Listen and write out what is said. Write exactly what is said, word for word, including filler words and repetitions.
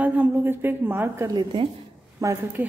बाद हम लोग इस पर एक मार्क कर लेते हैं मार्कर के।